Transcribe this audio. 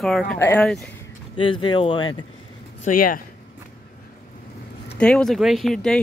Car. This video will end. So yeah. Today was a great day.